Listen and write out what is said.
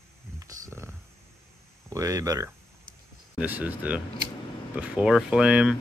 It's way better. This is the before flame.